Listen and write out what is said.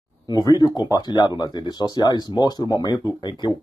Um vídeo compartilhado nas redes sociais mostra o momento em que o